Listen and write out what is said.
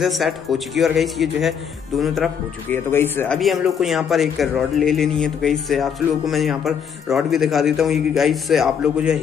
Set हो चुकी है और गाइस ये जो है दोनों तरफ हो चुकी है। तो गाइस अभी हम लोग को यहाँ पर एक रॉड ले लेनी है। तो गाइस आप लोगों को मैं यहाँ पर रॉड भी दिखा देता हूँ। गाइस आप लोग को जो है।